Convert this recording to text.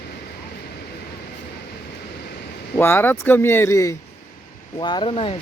वाराच कमी आहे रे, वारं नाही.